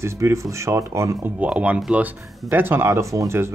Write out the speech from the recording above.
This beautiful shot on OnePlus, that's on other phones as well.